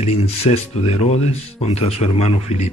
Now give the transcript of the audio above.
El incesto de Herodes contra su hermano Filipo.